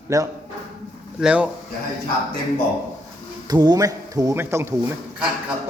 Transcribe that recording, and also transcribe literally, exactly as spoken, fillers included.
แล้วแล้ว จะให้ฉาบเต็มบอก ถูไหมถูไหมต้องถูไหม ขัดครับ.